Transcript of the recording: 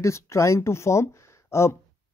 Is trying to form a